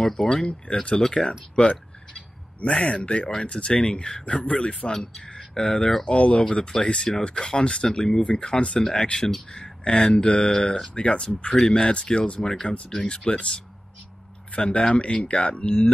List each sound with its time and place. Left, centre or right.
0.0 s speech: centre
6.0 s speech: left